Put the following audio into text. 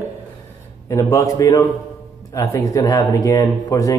And the Bucks beat them. I think it's going to happen again. Porzingis.